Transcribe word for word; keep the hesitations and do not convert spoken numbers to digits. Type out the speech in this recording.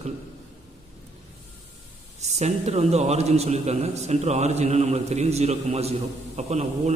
Centre வந்து origin சொல்லியிருக்காங்க. Centre ஆரிஜின்னா நம்மளுக்கு தெரியும் zero comma zero. அப்போ நான் ஓ.